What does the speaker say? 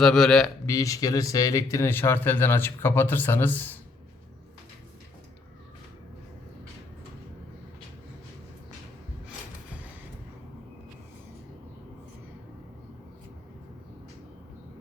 Böyle bir iş gelirse elektriğini şartelden açıp kapatırsanız.